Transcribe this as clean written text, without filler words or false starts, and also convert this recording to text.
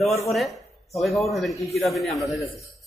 দেওয়ার পরে সবাই খবর পাবেন কি কি দাবি নিয়ে আমরা যাইতেছি।